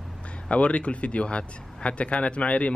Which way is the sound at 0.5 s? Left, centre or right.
Left.